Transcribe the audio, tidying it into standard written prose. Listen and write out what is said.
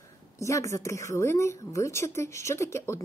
Як за 3 хвилини вивчити, що таке